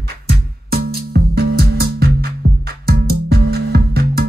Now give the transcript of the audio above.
(no speech)